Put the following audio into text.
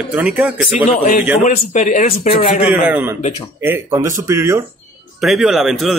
Sí, Electrónica, que se vuelve como villano. no, Como era el superior Iron Man. De hecho. Cuando es superior, previo a la aventura.